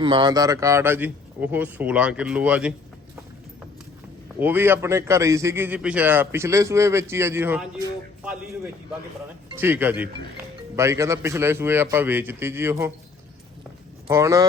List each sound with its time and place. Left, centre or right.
0.0 s a man's voice: centre
4.4 s a man's voice: centre
14.1 s a man's voice: centre